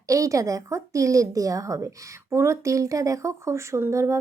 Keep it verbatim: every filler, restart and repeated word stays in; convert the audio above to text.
এইটা দেখো তিলের দেওয়া হবে। পুরো তিলটা দেখো খুব সুন্দরভাবে।